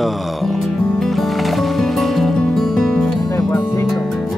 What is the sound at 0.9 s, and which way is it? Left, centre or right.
Music, centre.